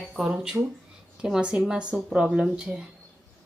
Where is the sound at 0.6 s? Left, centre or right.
Right.